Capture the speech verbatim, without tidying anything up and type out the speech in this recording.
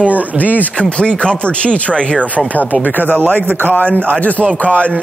For these complete comfort sheets right here from Purple, because I like the cotton. I just love cotton.